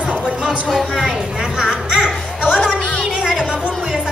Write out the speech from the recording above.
สองคนมอบโชคให้นะคะอ่ะแต่ว่าตอนนี้นะคะเดี๋ยวมาพูดคุยกันสัก